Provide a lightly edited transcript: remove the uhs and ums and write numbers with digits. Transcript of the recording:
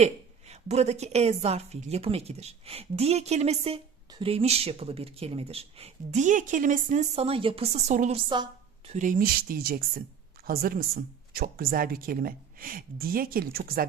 Buradaki e zarf fiil, yapım ekidir. Diye kelimesi türemiş yapılı bir kelimedir. Diye kelimesinin sana yapısı sorulursa türemiş diyeceksin. Hazır mısın? Çok güzel bir kelime. Diye kelime çok güzel.